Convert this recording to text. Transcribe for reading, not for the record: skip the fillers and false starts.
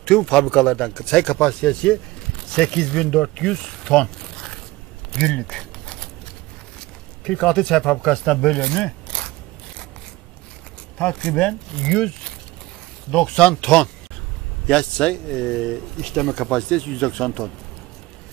Tüm fabrikalardan çay kapasitesi 8400 ton günlük. 46 çay fabrikasına bölümü takriben 190 ton. Yaş çay işleme kapasitesi 190 ton.